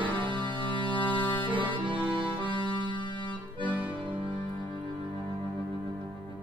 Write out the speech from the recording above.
(no speech)